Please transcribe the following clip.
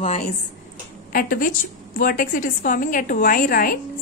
Y's. At which vertex it is forming? At Y, right?